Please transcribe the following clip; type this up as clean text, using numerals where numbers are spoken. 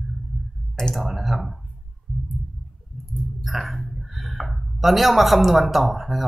ไปต่อนะครับ ตอนนี้เอามาคำนวณต่อนะครับ